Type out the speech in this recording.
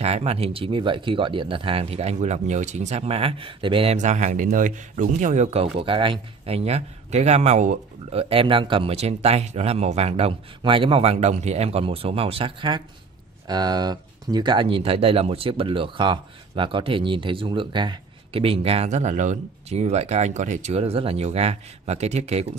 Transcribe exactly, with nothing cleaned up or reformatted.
Trái màn hình. Chính vì vậy khi gọi điện đặt hàng thì các anh vui lòng nhớ chính xác mã để bên em giao hàng đến nơi đúng theo yêu cầu của các anh anh nhé. Cái gam màu em đang cầm ở trên tay đó là màu vàng đồng. Ngoài cái màu vàng đồng thì em còn một số màu sắc khác. À, như các anh nhìn thấy đây là một chiếc bật lửa kho và có thể nhìn thấy dung lượng ga. Cái bình ga rất là lớn, chính vì vậy các anh có thể chứa được rất là nhiều ga và cái thiết kế cũng